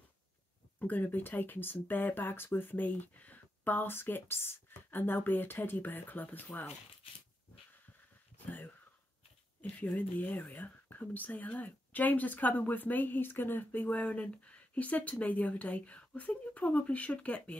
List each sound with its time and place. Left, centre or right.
0.7 s speech: left
8.5 s a sound: left
9.9 s speech: left